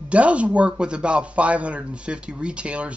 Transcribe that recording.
Does work with about 550 retailers.